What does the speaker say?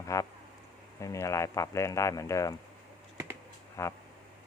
ครับ ไม่มีอะไรปรับเล่นได้เหมือนเดิม ครับ